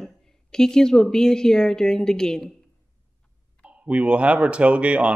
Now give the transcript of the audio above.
Kiki's will be here during the game. We will have our tailgate on